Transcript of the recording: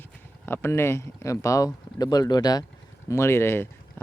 આપણને ભાવ ડબલ દોઢા મળી રહે.